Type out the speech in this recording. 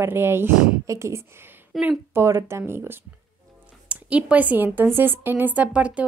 Barré ahí, X. No importa, amigos. Y pues sí, entonces en esta parte.